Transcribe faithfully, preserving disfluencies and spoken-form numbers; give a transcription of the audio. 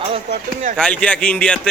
কালকে এক ইন্ডিয়াতে।